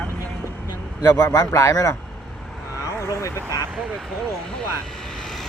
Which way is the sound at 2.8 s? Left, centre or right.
Left.